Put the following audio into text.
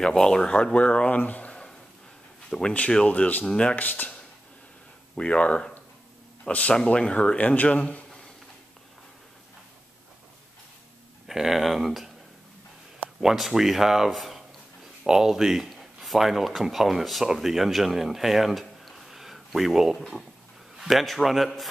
We have all our hardware on. The windshield is next. We are assembling her engine. And once we have all the final components of the engine in hand, we will bench run it.